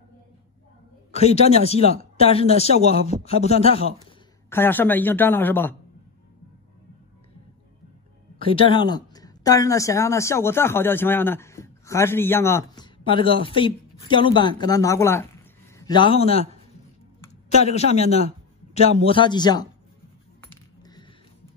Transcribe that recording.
可以粘点锡了，但是呢，效果还不算太好。看一下上面已经粘了是吧？可以粘上了，但是呢，想让它效果再好点的情况下呢，还是一样啊，把这个废电路板给它拿过来，然后呢，在这个上面呢，这样摩擦几下。